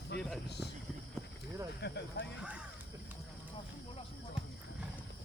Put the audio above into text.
에라이 씨. 에라이.